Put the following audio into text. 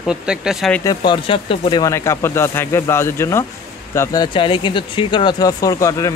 প্রত্যেকটা শাড়িতে পর্যাপ্ত পরিমাণে কাপড় দেওয়া থাকবে ব্লাউজের জন্য। তো আপনারা চাইলে কিন্তু 3 কোয়ার্টার অথবা 4 কোয়ার্টারে।